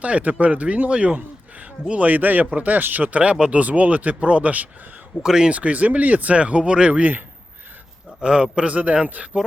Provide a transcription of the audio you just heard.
Знаєте, перед війною була ідея про те, що треба дозволити продаж української землі. Це говорив і президент.